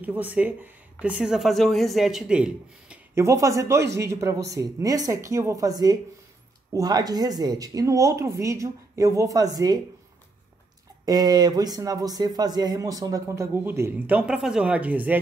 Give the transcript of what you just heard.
Que você precisa fazer o reset dele. Eu vou fazer dois vídeos para você. Nesse aqui eu vou fazer o hard reset. E no outro vídeo eu vou ensinar você a fazer a remoção da conta Google dele. Então, para fazer o hard reset,